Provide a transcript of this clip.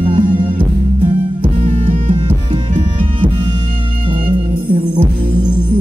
คงเป็นบุญ